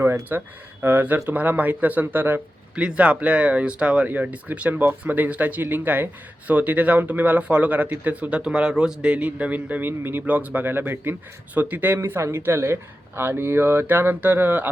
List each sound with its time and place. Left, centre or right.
0.0 s speech: right